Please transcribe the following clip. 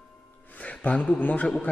Pan Bóg może